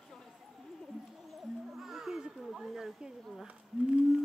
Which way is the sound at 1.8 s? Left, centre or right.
Centre.